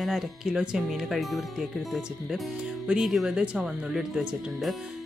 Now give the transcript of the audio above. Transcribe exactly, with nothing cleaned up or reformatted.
ഞാൻ അര കിലോ ചെമ്മീൻ കഴുകി വൃത്തിയാക്കി എടുത്ത് വെച്ചിട്ടുണ്ട്. ഒരു ഇരുപത് ചുവന്നുള്ളി എടുത്ത് വെച്ചിട്ടുണ്ട്.